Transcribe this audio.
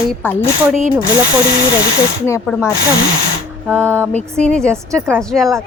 ఈ పల్లి పొడి, నువ్వుల పొడి రెడీ చేసుకునేప్పుడు మాత్రం మిక్సీని జస్ట్ క్రష్.